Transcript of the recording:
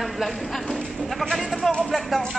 Vlog. Napagalitan mo ako, vlog daw ako.